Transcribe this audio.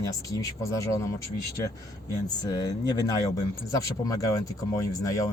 Z kimś, poza żoną oczywiście, więc nie wynająłbym. Zawsze pomagałem tylko moim znajomym.